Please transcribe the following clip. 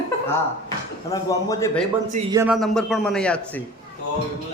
હા, અને ગામમાં જે ભાઈબંધ છે એના નંબર પણ મને યાદ છે. તો.